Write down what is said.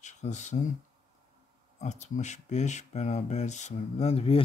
Çıxılsın 65 bərabər 0. Buradan V.